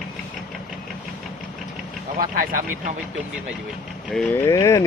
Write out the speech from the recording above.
แต่ว่าท้าย 3 ลิตรเฮาไปจมดินไว้อยู่ เออ น